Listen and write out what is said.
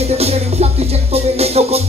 Te entreno, implanto, inyecto veneno con